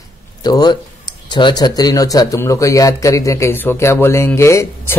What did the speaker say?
तो छ छतरी नो छ, तुम लोग को याद करी दे कि इसको क्या बोलेंगे? छ।